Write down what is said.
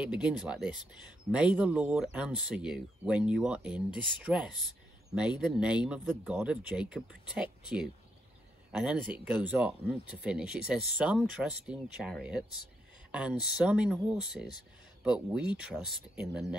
It begins like this. May the Lord answer you when you are in distress. May the name of the God of Jacob protect you. And then as it goes on to finish, it says, some trust in chariots and some in horses, but we trust in the